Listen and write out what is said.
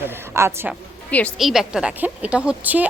আচ্ছা ভিউয়ার্স, এই ব্যাগটা দেখেন, এটা হচ্ছে।